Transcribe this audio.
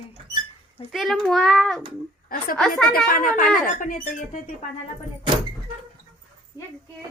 त्याला मुहा असं असं पण येतं ते नाही होणार. पानाला पण येतं, येतं ते पानाला पण येतं. एक केळी.